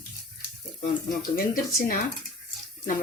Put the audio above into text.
இப்போ நமக்கு வெந்துருச்சுன்னா நம்ம.